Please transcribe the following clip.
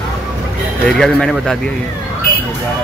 Area भी मैंने बता दिया ये।